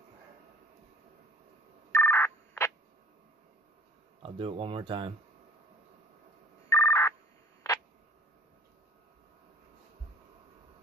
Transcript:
I'll do it one more time.